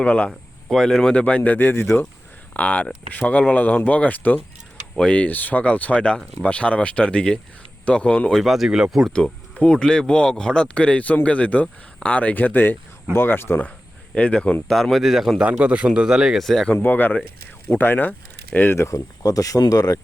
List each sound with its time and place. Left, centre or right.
0.0 s speech: centre
8.3 s speech: centre
9.1 s speech: centre; by 13.7 s left
14.2 s speech: centre
15.4 s speech: centre
16.6 s speech: left
18.8 s speech: left